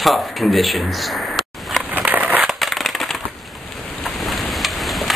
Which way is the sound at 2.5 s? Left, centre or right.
Centre.